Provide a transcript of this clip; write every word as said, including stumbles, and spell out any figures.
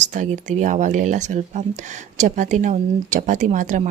ಸುಸ್ತಾಗಿರ್ತೀವಿ. ಆವಾಗಲೆಲ್ಲ ಸ್ವಲ್ಪ ಚಪಾತಿನ ಒಂದು ಚಪಾತಿ ಮಾತ್ರ.